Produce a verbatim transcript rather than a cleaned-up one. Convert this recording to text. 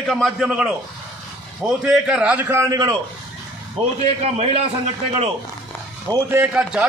ಮಾಧ್ಯಮಗಳು, ಬಹುತೇಕ ರಾಜಕಾರಣಿಗಳು, ಬಹುತೇಕ ಮಹಿಳಾ ಸಂಘಟನೆಗಳು, ಬಹುತೇಕ ಜಾತಿ.